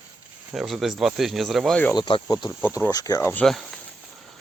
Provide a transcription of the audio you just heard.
Я вже десь 2 тижні зриваю, але так потрошки, а вже.